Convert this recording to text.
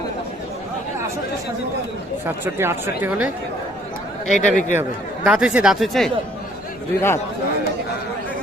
67 68 হলে এইটা বিক্রি হবে। দাঁত হয়েছে? দাঁত হয়েছে? দুই দাঁত।